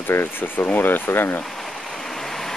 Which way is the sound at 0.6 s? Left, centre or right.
Left.